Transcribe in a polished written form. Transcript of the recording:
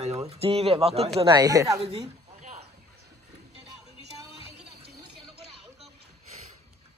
Chi vậy báo thức giờ này. Cái gì?